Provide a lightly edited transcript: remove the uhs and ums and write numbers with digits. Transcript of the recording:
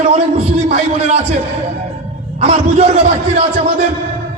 অনেক মুসলিম ভাই বোনেরা আছে, আমার বুজুর্গ ব্যক্তিরা আছে, আমাদের।